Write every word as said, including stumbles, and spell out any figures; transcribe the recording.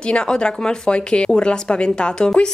Ho Draco Malfoy che urla spaventato. Qui.